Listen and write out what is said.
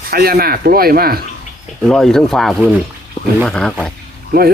พญานาคลอยมา ลอยอยู่เทิงฟ้าพุ่น มันมาหาข่อย ลอย